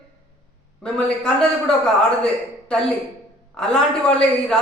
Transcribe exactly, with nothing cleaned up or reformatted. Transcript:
మిమ్మల్ని కన్నది కూడా ఒక ఆడదే, తల్లి. అలాంటి వాళ్ళే ఈ.